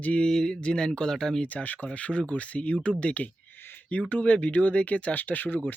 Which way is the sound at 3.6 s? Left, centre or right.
Left.